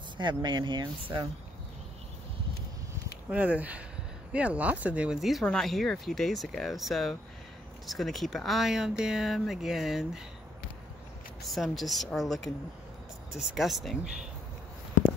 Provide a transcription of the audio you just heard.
I have man hands, so. What other? We have lots of new ones. These were not here a few days ago, so just going to keep an eye on them. Again, some just are looking disgusting.